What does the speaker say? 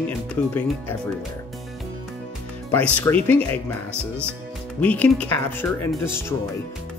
And pooping everywhere. By scraping egg masses, we can capture and destroy